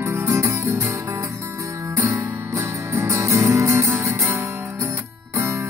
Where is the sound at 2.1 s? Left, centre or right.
Right.